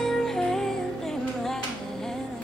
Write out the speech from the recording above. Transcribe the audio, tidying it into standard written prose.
Hand in hand.